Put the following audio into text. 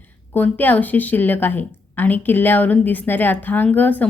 कोणते अवशेष शिल्लक आहे आणि किल्ल्यावरून दिसणारे अथांग.